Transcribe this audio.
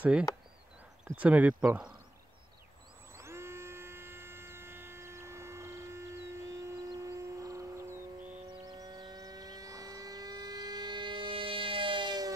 Teď se mi vypl.